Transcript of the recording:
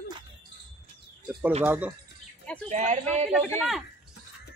चप्पल उतार दो। पैर में।